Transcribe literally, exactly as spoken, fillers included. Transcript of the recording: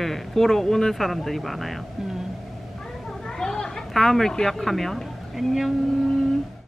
보러 오는 사람들이 많아요. 음. 다음을 기약하며 안녕.